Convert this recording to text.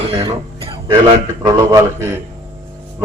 నేను ఎలాంటి ప్రలోభాలకి.